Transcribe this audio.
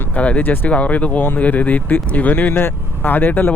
അതായത് just cover ചെയ്ത് പോകുമെന്ന് കരുതിയിട്ട് ഇവന് പിന്നെ ആദ്യമായിട്ടല്ല.